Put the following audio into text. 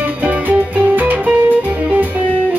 (no speech)